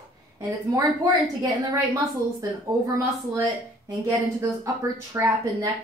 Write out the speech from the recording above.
And it's more important to get in the right muscles than over muscle it and get into those upper trap and neck.